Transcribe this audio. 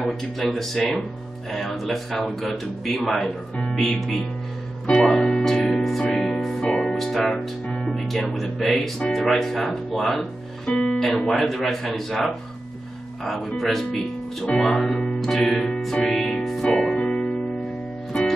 We keep playing the same, and on the left hand we go to B minor, B, B. 1, 2, 3, 4. We start again with the bass, the right hand, 1, and while the right hand is up, we press B. So 1, 2, 3, 4.